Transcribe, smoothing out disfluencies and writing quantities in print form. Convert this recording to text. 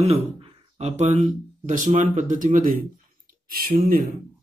आपण दशमान पद्धतीमध्ये 0.